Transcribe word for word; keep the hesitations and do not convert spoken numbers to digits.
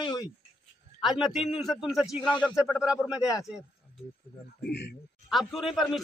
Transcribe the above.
नहीं हुई? आज मैं तीन दिन से तुमसे चीख रहा हूँ जब से पटपरापुर में गया से। आप क्यों नहीं परमिशन?